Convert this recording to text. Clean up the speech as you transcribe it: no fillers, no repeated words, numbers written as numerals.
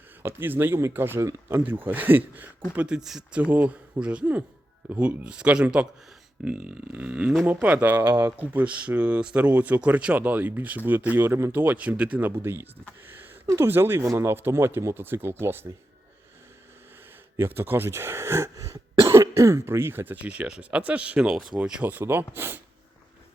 А тоді знайомий каже: "Андрюха, купити цього уже, ну, скажімо так, не мопеда, а купиш старого цього корча, да, і більше будете його ремонтувати, чим дитина буде їздити". Ну, то взяли, вона на автоматі, мотоцикл класний. Як то кажуть, проїхатися чи ще щось. А це ж фінал свого часу, да?